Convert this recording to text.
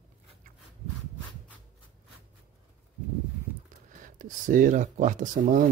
Terceira, quarta semana.